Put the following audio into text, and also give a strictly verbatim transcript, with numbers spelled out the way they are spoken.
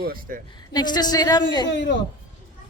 ಅಷ್ಟೇ. ನೆಕ್ಸ್ಟ್ ಶ್ರೀರಾಮ್ಗೆ. ಇರೋ.